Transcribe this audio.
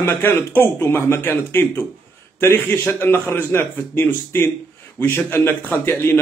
مهما كانت قوته، مهما كانت قيمته. التاريخ يشهد أن خرجناك في 62، ويشهد أنك دخلتي علينا.